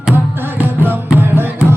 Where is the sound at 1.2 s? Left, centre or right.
Right.